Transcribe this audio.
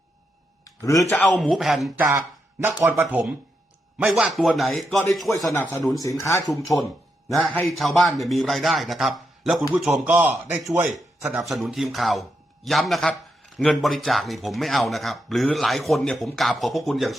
หรือจะเอาหมูแผ่นจากนครปฐม ไม่ว่าตัวไหนก็ได้ช่วยสนับสนุนสินค้าชุมชนนะให้ชาวบ้านเนี่ยมีรายได้นะครับ แล้วคุณผู้ชมก็ได้ช่วยสนับสนุนทีมข่าว ย้ำนะครับ เงินบริจาคนี่ผมไม่เอานะครับ หรือหลายคนเนี่ยผมกราบขอบพระคุณอย่าง